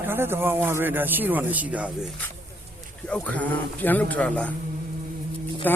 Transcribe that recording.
ဒါလည်းသဘာဝပဲဒါရှိတော့လည်းရှိတာပဲဒီအောက်ခံပြန်လုတ်ထားလား။